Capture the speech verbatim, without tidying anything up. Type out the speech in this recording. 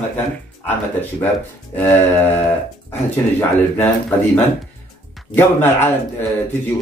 عامة شباب، آه إحنا كنا نجي على لبنان قديما قبل ما العالم آه تجي.